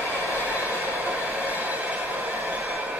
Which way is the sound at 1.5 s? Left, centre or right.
Right.